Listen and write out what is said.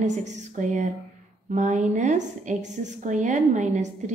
X square minus x square minus 3.